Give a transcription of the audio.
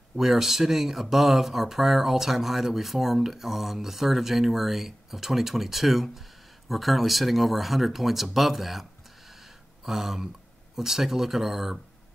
We are sitting above our prior all-time high that we formed on the 3rd of January of 2022. We're currently sitting over 100 points above that. Let's take a look at our